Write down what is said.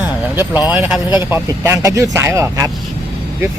อย่างเรียบร้อยนะครับทีนี้ก็จะพร้อมติดตั้งก็ยืดสายออกครับ ยืด